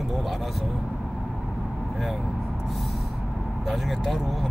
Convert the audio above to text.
너무 많아서 그냥 나중에 따로.